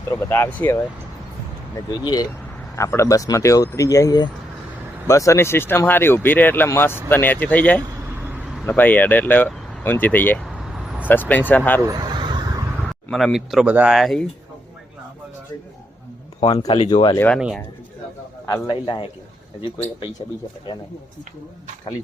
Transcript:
મિત્રો બધા આવશે હવે અને જોઈએ. આપણે બસમાંથી ઉતરી ગયા છીએ. બસની સિસ્ટમ સારી, ઊભી રહે એટલે મસ્ત નેચી થઈ જાય ને ભાઈ હેડે એટલે ઊંચી થઈ જાય. સસ્પેન્શન સારું છે. મારા મિત્રો બધા આયા છે. ફોન ખાલી જોવા લેવા નહીં આયા. હાલ લઈ લાય કે હજી કોઈ પૈસા બીજા પડ્યા નહીં ખાલી.